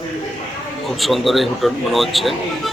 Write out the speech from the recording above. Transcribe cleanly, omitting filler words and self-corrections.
খুব সুন্দর এই হোটেল মনে হচ্ছে।